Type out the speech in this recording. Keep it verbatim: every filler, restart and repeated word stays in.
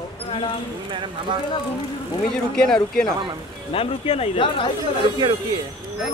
भूमि जी रुकिए ना, रुकिए ना। मैम रुकिए ना इधर, रुकिए रुकिए।